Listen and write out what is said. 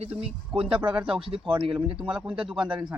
तुम्ही कोणत्या प्रकारचं औषधी फवारणी केलं, म्हणजे तुम्हाला कोणत्या दुकानदाराने सांगितलं?